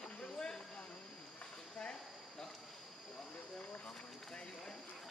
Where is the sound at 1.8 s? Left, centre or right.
Centre.